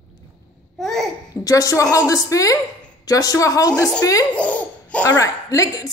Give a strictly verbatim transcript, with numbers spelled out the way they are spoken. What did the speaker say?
Joshua, hold the spoon. Joshua, hold the spoon. All right. Let,